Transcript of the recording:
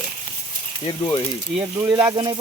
एक डोळ ही. एक डोळी लाग नाही.